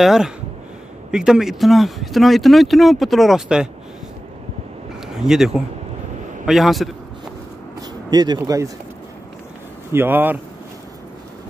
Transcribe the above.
यार, एकदम इतना इतना इतना इतना पतला रास्ता है। ये देखो, और यहाँ से ये देखो गाइस यार।